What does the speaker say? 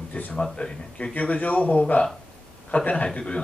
見てしまったりね、結局情報が勝手に入ってくるような。